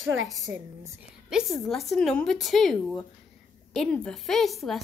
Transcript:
Lessons. This is lesson number 2. In the first lesson,